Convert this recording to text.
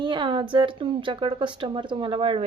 जर तुमच्याकडं कस्टमर तुम्हाला वाढवायचे.